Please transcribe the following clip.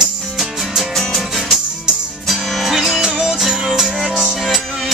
With no direction.